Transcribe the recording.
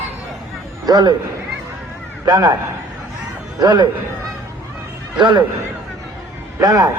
জলে ডাঙায়, জলে জলে ডাঙায়।